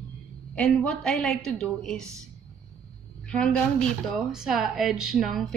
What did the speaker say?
And what I like to do is hanggang dito sa edge ng